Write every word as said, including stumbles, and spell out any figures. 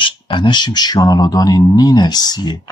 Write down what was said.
ئەنەشیم شیانە لادانی نینە سیە.